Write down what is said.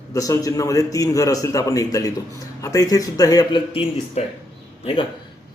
दशमलव चिन्हामध्ये तीन घर असेल तर आपण एकदा लिहितो. आता इथे सुद्धा हे आपल्याला तीन दिसत आहे, नाही का?